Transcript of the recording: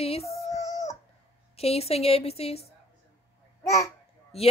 Can you sing your ABCs?